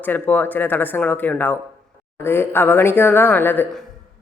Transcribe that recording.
ചിലപ്പോൾ ചില തടസ്സങ്ങളൊക്കെ ഉണ്ടാവും. അത് അവഗണിക്കുന്നതാണ് നല്ലത്.